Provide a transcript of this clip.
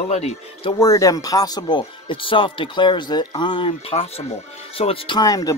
The word impossible itself declares that I'm possible. So it's time to